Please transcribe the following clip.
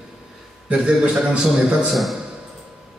Per te questa canzone è pazza.